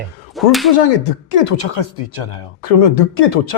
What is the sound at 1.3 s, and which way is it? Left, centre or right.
Speech, left.